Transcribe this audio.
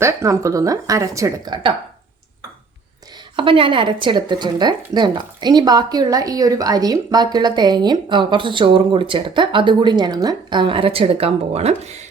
നമുക്കിതൊന്ന് അരച്ചെടുക്കാം കേട്ടോ. അപ്പം ഞാൻ അരച്ചെടുത്തിട്ടുണ്ട്. ഇത് കണ്ടോ. ഇനി ബാക്കിയുള്ള ഈ ഒരു അരിയും ബാക്കിയുള്ള തേങ്ങയും കുറച്ച് ചോറും കൂടി ചേർത്ത് അതുകൂടി ഞാനൊന്ന് അരച്ചെടുക്കാൻ പോവാണ്.